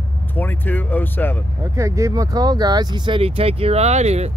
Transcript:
2207. Okay, give him a call, guys. He said he'd take your ride in it.